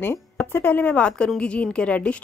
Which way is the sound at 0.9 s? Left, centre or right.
Left.